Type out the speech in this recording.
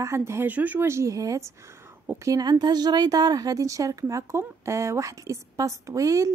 عندها جوج واجهات وكاين عندها الجريدة. راه غادي نشارك معكم واحد ال espace طويل.